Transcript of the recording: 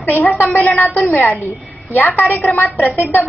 स्नेहसंमेलनातून मिळाली. या कार्यक्रमात प्रसिद्ध.